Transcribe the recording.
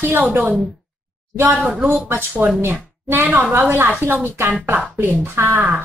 ที่เราโดน ยอดมดลูกมาชนเนี่ยแน่นอนว่าเวลาที่เรามีการปรับเปลี่ยนท่า